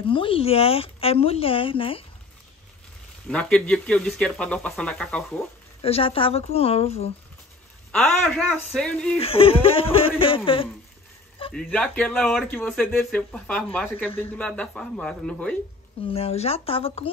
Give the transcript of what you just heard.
Mulher é mulher, né? Naquele dia que eu disse que era pra nós passar na Cacau Show? Eu já tava com ovo. Ah, já sei onde foi. E naquela hora que você desceu pra farmácia, que é bem do lado da farmácia, não foi? Não, eu já tava com